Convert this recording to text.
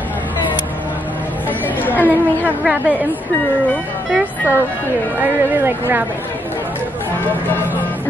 And then we have Rabbit and Pooh. They're so cute. I really like Rabbit.